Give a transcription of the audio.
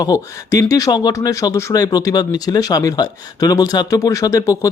সহ তিনটি সংগঠনের সদস্যরা এই প্রতিবাদ মিছিলে সামিল হয়। তৃণমূল ছাত্র পরিষদের পক্ষ।